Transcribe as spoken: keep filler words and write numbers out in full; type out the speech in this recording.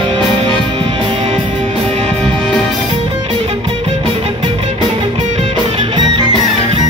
(no speech)